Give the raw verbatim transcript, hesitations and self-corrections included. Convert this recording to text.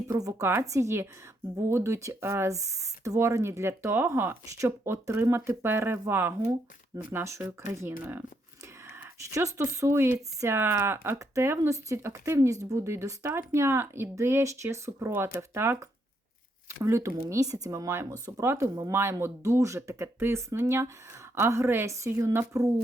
Провокації будуть створені для того, щоб отримати перевагу над нашою країною. Що стосується активності, активність буде й достатня, іде ще супротив, так? В лютому місяці ми маємо супротив, ми маємо дуже таке тиснення, агресію, напругу.